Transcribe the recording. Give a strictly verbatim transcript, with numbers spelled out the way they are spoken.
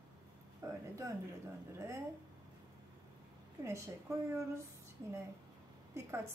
Böyle döndüre döndüre güneşe koyuyoruz. Yine birkaç